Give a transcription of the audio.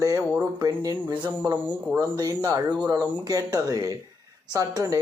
ஒரு பெண்ணின் விசும்பலும் குழந்தையின் அழுகுரலும் கேட்டது. சற்று.